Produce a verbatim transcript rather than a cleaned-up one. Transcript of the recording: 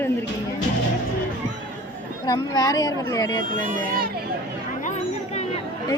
வந்திருக்கீங்க? நம்ம வேற யார் வரலையா அடையாத்துலேருந்து? வந்திருக்காங்க.